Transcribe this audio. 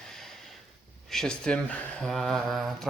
Się z tym.